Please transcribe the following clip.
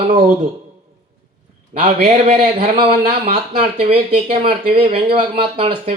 ಹೌದು. ನಾವು ಬೇರೆ ಬೇರೆ ಧರ್ಮವನ್ನು ಮಾತನಾಡ್ತೀವಿ, ಟೀಕೆ ಮಾಡ್ತೀವಿ, ವ್ಯಂಗ್ಯವಾಗಿ ಮಾತನಾಡಿಸ್ತೀವಿ.